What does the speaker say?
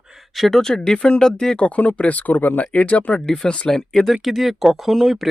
সেটা হচ্ছে ডিফেন্ডার দিয়ে কখনো প্রেস করবেন না। এই যে আপনার ডিফেন্স লাইন, এদেরকে দিয়ে কখনোই প্রেস।